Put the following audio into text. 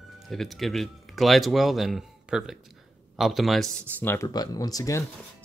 If it glides well, then perfect. Optimized sniper button once again.